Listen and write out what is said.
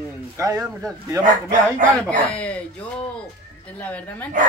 Calla, muchachos, que ya más comida ahí, dale, papá. Yo, la verdad,